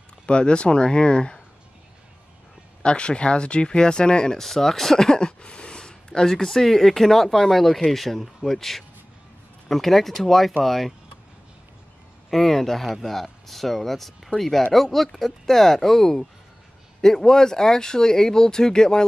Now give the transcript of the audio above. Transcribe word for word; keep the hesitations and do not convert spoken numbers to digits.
But this one right here actually has a G P S in it, and it sucks. As you can see, it cannot find my location, which I'm connected to Wi-Fi, and I have that. So that's pretty bad. Oh, look at that. Oh, it was actually able to get my